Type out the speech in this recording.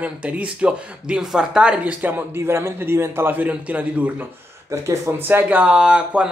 Rischio di infartare, rischiamo di veramente diventare la Fiorentina di turno, perché Fonseca qua.